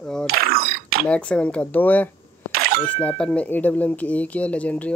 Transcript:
और मैक्स 7 का 2 है, और स्नाइपर में AWM की एक ही है लेजेंडरी।